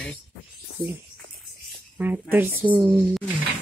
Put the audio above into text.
Nggih. Matur suwun.